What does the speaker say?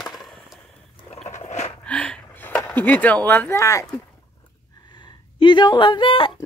You don't love that? You don't love that?